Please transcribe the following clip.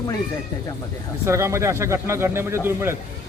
दुर्मिळीच आहेत त्याच्यामध्ये. निसर्गामध्ये अशा घटना घडणे म्हणजे दुर्मिळ आहेत.